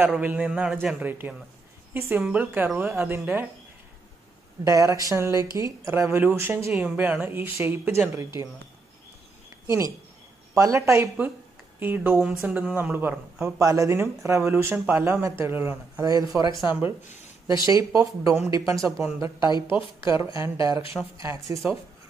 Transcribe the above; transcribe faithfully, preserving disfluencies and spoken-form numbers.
കർവിൽ നിന്നാണ് ജനറേറ്റ് ചെയ്യുന്നത്. ഈ സിമ്പിൾ കർവ് അതിന്റെ ഡയറക്ഷനിലേക്ക് റെവല്യൂഷൻ ചെയ്യുമ്പോഴാണ് ഈ ഷേപ്പ് ജനറേറ്റ് ചെയ്യുന്നത്. ഇനി പല ടൈപ്പ് ഈ ഡോംസ് ഉണ്ടെന്ന് നമ്മൾ പറഞ്ഞു. അപ്പോൾ പലതിനും റെവല്യൂഷൻ പല മെത്തേഡുകളാണ്. അതായത് for example, the shape of dome depends upon the type of curve and direction of axis of.